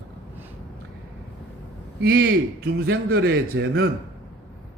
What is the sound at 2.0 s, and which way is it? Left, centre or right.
A man's voice, right.